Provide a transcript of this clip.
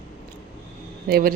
ఎవరి.